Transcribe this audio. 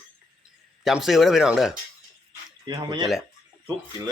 จ๋ำซื่อไว้เด้อพี่น้องเด้อ ที่เฮามาเนี่ย สุกกิ๋นเล